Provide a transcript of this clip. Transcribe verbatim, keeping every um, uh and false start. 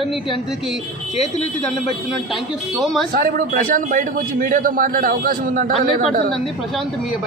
అందరికీ చేతులెత్తి దండం పెడుతున్నాను. Thank you so much. Sir, ఇప్పుడు ప్రశాంత్ బయటకు వచ్చి మీడియాతో మాట్లాడే అవకాశం ఉందంటారా? హండ్రెడ్ పర్సెంట్ అండి. ప్రశాంత్ మీ.